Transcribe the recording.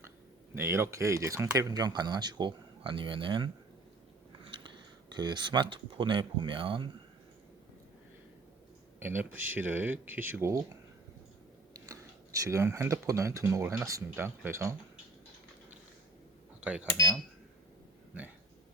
네, 이렇게 이제 상태 변경 가능하시고, 아니면은 그 스마트폰에 보면 NFC를 켜시고, 지금 핸드폰을 등록을 해놨습니다. 그래서 가까이 가면 네.